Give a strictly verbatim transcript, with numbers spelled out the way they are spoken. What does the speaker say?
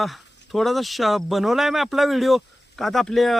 थोडासा श बनवला आहे मी आपला व्हिडिओ का आता आपले.